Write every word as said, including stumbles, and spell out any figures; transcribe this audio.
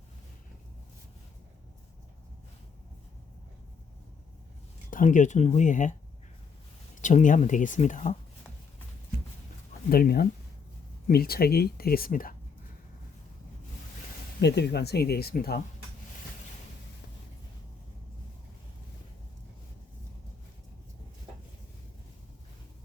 당겨준 후에 정리하면 되겠습니다. 흔들면 밀착이 되겠습니다. 매듭이 완성이 되겠습니다.